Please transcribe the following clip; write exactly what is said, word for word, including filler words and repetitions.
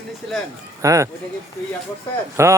হ্যাঁ হ্যাঁ।